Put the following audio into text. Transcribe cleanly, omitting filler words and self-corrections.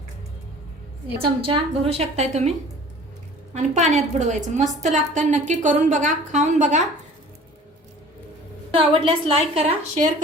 एक चमचा भरू शकताय तुम्ही आणि पाण्यात बुडवायचं. मस्त लागतं, नक्की करून बघा, खाऊन बघा. आवडल्यास लाईक करा, शेअर.